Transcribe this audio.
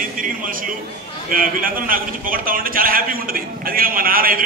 తిరిగిన మనుషులు వీళ్ళందరూ నా గురించి పొగడతా ఉంటే చాలా హ్యాపీగా ఉంటుంది. అదిగా మా నాన్న ఎదురు.